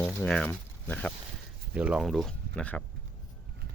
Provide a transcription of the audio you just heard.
งามนะครับ เดี๋ยวลองดูนะครับ